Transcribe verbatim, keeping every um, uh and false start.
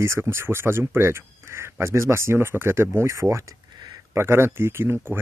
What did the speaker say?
Risca como se fosse fazer um prédio. Mas mesmo assim o nosso concreto é bom e forte para garantir que não corre.